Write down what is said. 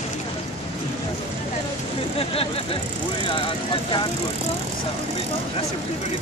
Oui, à 3, 4, ça, oui. Là, c'est plutôt les